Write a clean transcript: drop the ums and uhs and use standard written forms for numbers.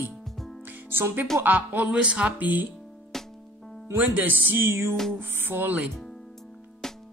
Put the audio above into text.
Some people are always happy when they see you falling.